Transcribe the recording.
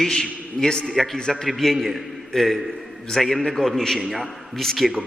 Gdzieś jest jakieś zatrybienie wzajemnego odniesienia, bliskiego.